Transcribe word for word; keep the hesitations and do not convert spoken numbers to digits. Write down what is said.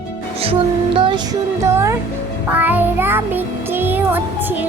সুন্দর সুন্দর পায়রা বিক্রি হচ্ছিল।